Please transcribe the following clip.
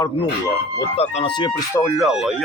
Моргнула. Вот так она себе представляла.